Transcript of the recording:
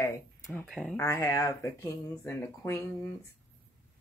Okay. I have the kings and the queens.